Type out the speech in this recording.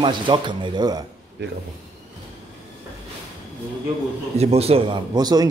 嘛是走囥的就好啊。你搞无？伊是无锁嘛，无锁应。